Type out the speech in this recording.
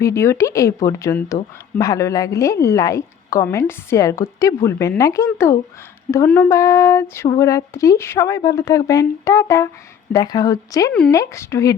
ভিডিওটি এই পর্যন্ত। ভালো লাগলে like, comment, share করতে ভুলবেন না কিন্তু। ধন্যবাদ, শুভরাত্রি, সবাই ভালো থাকবেন, টাটা। দেখা হচ্ছে নেক্সট ভিডিও।